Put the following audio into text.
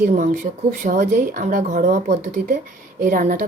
মাংস। খুব সহজেই আমরা ঘরোয়া পদ্ধতিতে এই রান্নাটা।